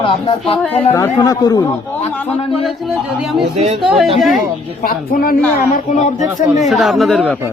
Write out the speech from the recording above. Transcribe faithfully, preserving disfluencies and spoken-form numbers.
প্রার্থনা করুন। ও মানত করেছিল যদি আমি সুস্থ হয়ে যাই। প্রার্থনা নিয়ে আমার কোনো অবজেকশন নেই। সেটা আপনাদের ব্যাপার।